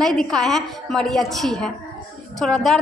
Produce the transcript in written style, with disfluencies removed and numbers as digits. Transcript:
नहीं दिखाए हैं, मगर ये अच्छी है। थोड़ा दर्द।